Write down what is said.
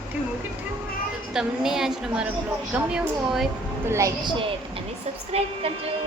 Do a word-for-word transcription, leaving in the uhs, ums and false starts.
તો તમને આજનો મારો બ્લોગ ગમ્યો હોય તો લાઈક, શેર અને સબસ્ક્રાઈબ કરજો.